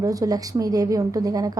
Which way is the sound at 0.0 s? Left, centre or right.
Centre.